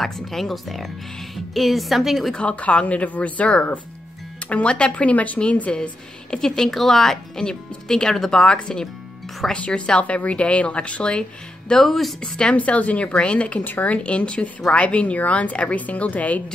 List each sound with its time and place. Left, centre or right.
0.0 s speech: centre
2.4 s a woman's voice: left
6.4 s speech: centre
11.7 s speech: centre
12.2 s speech: left
12.5 s a woman's voice: left